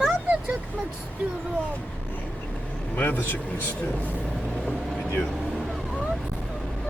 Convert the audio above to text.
Ben de çekmek istiyorum. Maya da çekmek istiyor. Video.